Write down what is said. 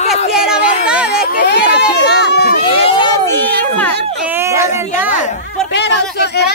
Que si era verdad, es que si era verdad. Sí, era verdad. Pero era.